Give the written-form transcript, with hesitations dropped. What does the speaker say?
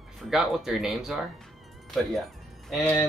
I forgot what their names are, but yeah. And